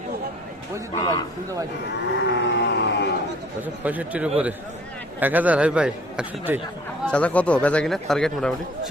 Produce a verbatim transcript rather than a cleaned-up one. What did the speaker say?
দর্শক, পঁয়ষট্টির উপরে এক হাজার হয় ভাই, একষট্টি। চাচা, কত বেচা কিনা টার্গেট মোটামুটি?